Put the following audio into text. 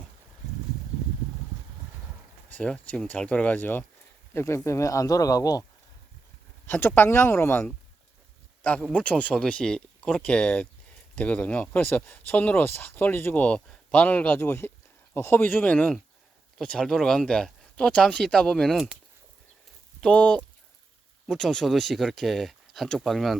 보세요. 지금 잘 돌아가죠. 뺑뺑뺑 안 돌아가고 한쪽 방향으로만 딱 물총 쏘듯이 그렇게 되거든요. 그래서 손으로 싹 돌려주고 바늘 가지고 호비 주면은 또 잘 돌아가는데, 또 잠시 있다 보면은 또 물총 쏘듯이 그렇게 한쪽 방향.